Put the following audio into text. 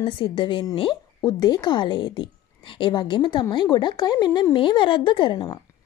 සිද්ධ වෙන්නේ උදේ කාලයේදී. ඒ වගේම තමයි ගොඩක් අය මෙන්න මේ වැරැද්ද කරනවා.